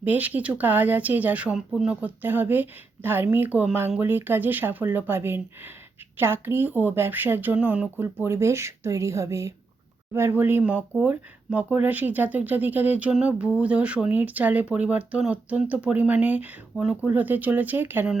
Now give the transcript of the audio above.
বেশ কিছু কাজ আছে যা সম্পূর্ণ করতে হবে। ধার্মিক ও মাঙ্গলিক কাজে সাফল্য পাবেন। চাকরি ও ব্যবসার জন্য অনুকূল পরিবেশ তৈরি হবে। এবার বলি মকর। মকর রাশির জাতক জাতিকাদের জন্য বুধ ও শনির চালে পরিবর্তন অত্যন্ত পরিমাণে অনুকূল হতে চলেছে, কেননা।